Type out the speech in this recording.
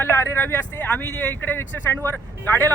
अरेरावी असते. आम्ही इकडे रिक्षा स्टँडवर गाड्या.